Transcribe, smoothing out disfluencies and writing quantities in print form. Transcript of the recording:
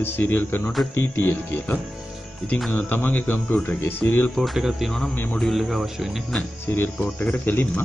Serial converter TTL කියලා. ඉතින් තමන්ගේ කම්පියුටර් එකේ සීරියල් පෝට් එකක් තියෙනවා නම් මේ මොඩියුල් එක අවශ්‍ය වෙන්නේ නැහැ. සීරියල් පෝට් එකට කෙලින්ම.